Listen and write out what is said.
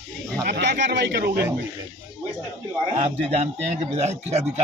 आप क्या कार्रवाई करोगे? आप जी जानते हैं कि विधायक के अधिकार।